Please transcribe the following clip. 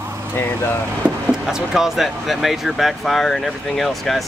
And that's what caused that major backfire and everything else, guys.